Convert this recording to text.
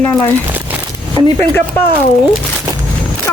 อะไร อันนี้เป็นกระเป๋า